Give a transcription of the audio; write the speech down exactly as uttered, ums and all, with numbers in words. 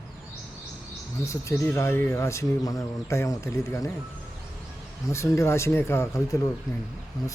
మనసు చెడి రాయి రాసినవి మన ఉంటాయేమో తెలియదు కానీ మనసుండి రాసిన కవితలు నేను మనసు.